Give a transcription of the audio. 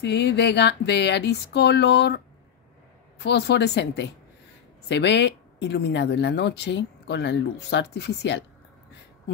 Sí, de Ariscolor fosforescente. Se ve iluminado en la noche con la luz artificial.